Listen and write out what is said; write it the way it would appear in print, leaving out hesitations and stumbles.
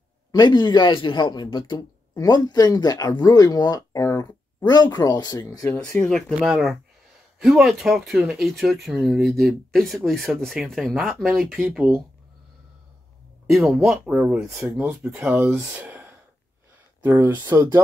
Maybe you guys can help me, but the one thing that I really want are rail crossings, and it seems like no matter who I talk to in the HO community, they basically said the same thing. Not many people even want railroad signals because they're so